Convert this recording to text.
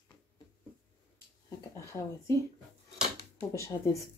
هكا اخواتي. وباش غادي نسد.